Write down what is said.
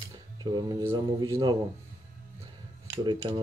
Trzeba będzie zamówić nową, w której ten